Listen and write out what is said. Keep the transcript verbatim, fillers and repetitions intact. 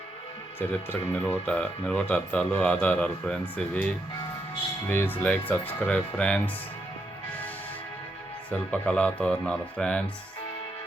చరిత్రకు నిలువట నిలువట అద్దాలు, ఆధారాలు ఫ్రెండ్స్ ఇవి. Please like, subscribe friends. శిల్పకళా తోరణాలు ఫ్రెండ్స్.